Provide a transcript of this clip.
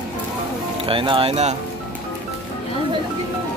Kain na, kain na.